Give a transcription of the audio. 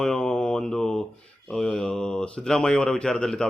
ಒಂದು ಸಿದ್ದರಾಮಯ್ಯವರ ವಿಚಾರದಲ್ಲಿ ತಾವು.